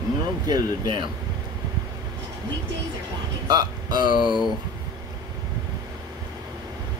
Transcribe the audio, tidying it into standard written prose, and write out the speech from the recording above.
No one gives a damn. Weekdays are back in. Uh-oh.